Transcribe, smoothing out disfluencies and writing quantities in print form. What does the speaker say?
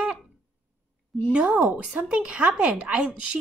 No, something happened. She